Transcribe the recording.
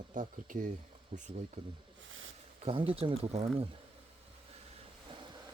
딱 그렇게 볼 수가 있거든. 그 한계점에 도달하면.